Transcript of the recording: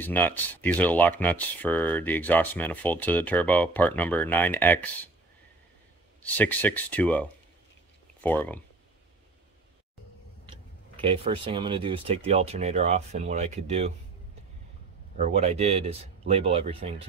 Nuts. These are the lock nuts for the exhaust manifold to the turbo, part number 9X6620. Four of them. Okay, first thing I'm going to do is take the alternator off, and what I could do, or what I did, is label everything to